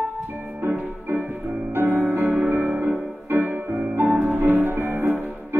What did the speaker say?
(no speech)